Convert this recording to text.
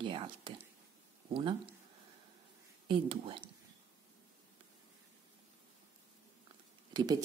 Alte, 1 e 2. Ripetiamo.